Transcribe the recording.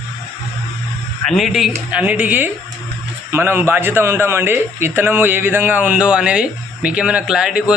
అన్నిటికీ మనం బాధ్యత ఉంటామండి. విత్తనము ఏ విధంగా ఉందో అనేది మీకు ఏమైనా క్లారిటీ.